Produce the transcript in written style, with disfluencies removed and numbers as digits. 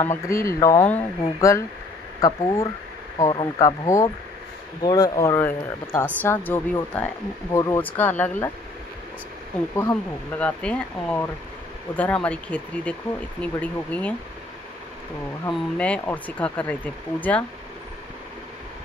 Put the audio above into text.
सामग्री लौंग, गूगल, कपूर और उनका भोग, गुड़ और बतासा जो भी होता है वो रोज़ का अलग अलग उनको हम भोग लगाते हैं। और उधर हमारी खेतरी देखो इतनी बड़ी हो गई है। तो हम, मैं और शिखा कर रहे थे पूजा।